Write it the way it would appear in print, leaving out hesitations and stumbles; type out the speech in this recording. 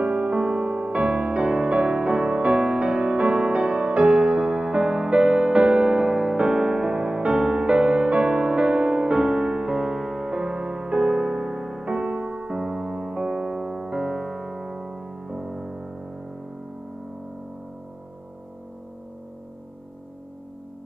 (no speech)